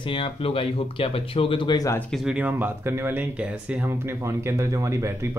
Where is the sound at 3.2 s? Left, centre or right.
Right.